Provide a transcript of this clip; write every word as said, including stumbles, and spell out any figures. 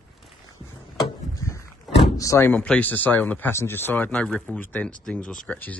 Same, I'm pleased to say, on the passenger side, no ripples, dents, dings or scratches.